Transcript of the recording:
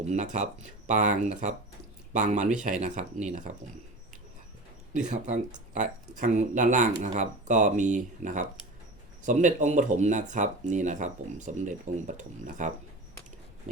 นะครับ ปางนะครับ ปางมารวิชัยนะครับนี่นะครับผม นี่ครับ ข้างด้านล่างนะครับ ก็มีนะครับ สมเด็จองค์ปฐมนะครับนี่นะครับ ผมสมเด็จองค์ปฐมนะครับ